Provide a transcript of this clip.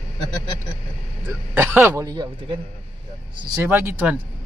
Boleh juga, betul kan? Ya. Saya bagi tuan.